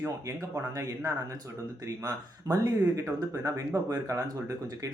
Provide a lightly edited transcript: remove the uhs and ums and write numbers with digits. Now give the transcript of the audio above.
எங்கே போனாங்க, என்ன ஆனாங்கன்னு சொல்லிட்டு வந்து தெரியுமா? மல்லி கிட்ட வந்து பார்த்தீங்கன்னா வெண்பா போயிருக்காளான்னு சொல்லிட்டு கொஞ்சம் கேட்டு.